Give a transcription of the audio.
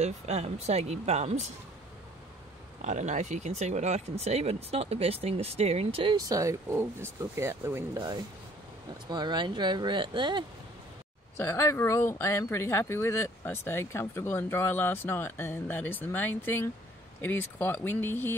Of saggy bums. I don't know if you can see what I can see, but it's not the best thing to stare into, so we'll just look out the window. That's my Range Rover out there. So overall, I am pretty happy with it. I stayed comfortable and dry last night, and that is the main thing. It is quite windy here.